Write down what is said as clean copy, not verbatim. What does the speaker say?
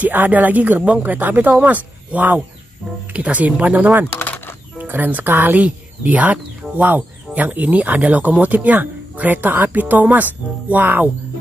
Ada lagi gerbong kereta api Thomas. Wow, kita simpan teman-teman. Keren sekali. Lihat, wow, yang ini ada lokomotifnya. Kereta api Thomas. Wow.